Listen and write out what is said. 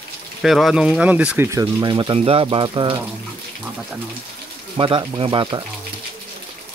Pero anong description? May matanda, bata? Oo, mga bata noon. Bata, mga bata. Oo.